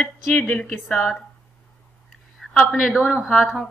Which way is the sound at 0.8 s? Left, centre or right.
Centre.